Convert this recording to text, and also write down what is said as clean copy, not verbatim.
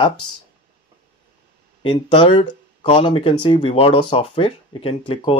Apps. In third column, you can see Vivado software. You can click over.